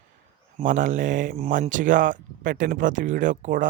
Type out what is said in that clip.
మనల్ని మంచిగా పెట్టిన ప్రతి వీడియో కూడా.